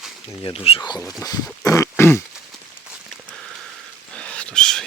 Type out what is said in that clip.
Є дуже холодно. Тож.